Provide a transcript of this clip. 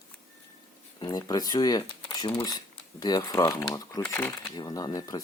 Не працює чомусь діафрагма. От кручу, і вона не працює.